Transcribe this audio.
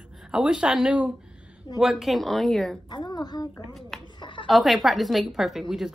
I wish I knew what came on here. I don't know how to grab it. Okay, practice make it perfect. We just